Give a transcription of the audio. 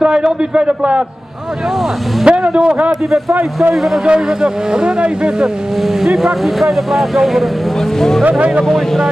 Strijd om die tweede plaats. Verder door gaat hij met 5,77. René Visser, die pakt die tweede plaats over. Een hele mooie strijd.